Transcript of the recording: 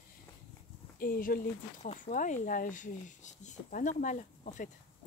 Et je l'ai dit 3 fois, et là, je me suis dit, c'est pas normal, en fait.